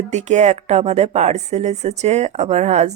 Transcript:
দিকে একটা আমাদের পার্সেল এসেছে, আমার।